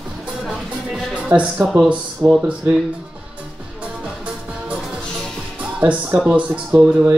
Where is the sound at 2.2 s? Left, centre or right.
Right.